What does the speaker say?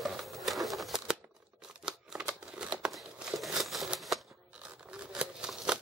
Blueberry.